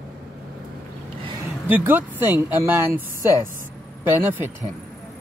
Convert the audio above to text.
The good thing a man says benefit him.